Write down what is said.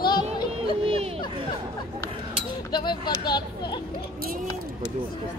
Давай бодаться. Подольская.